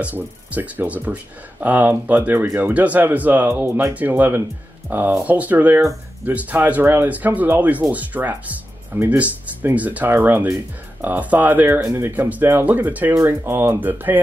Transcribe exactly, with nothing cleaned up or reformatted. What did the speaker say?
With six gill zippers. Um, but there we go. It does have his uh, little nineteen eleven uh, holster there. Just ties around. It comes with all these little straps. I mean, these things that tie around the uh, thigh there, and then it comes down. Look at the tailoring on the pants.